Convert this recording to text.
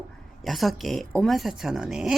6개에 54,000원에.